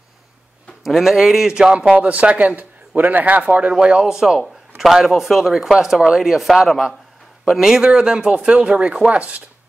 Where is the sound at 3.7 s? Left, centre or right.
Centre.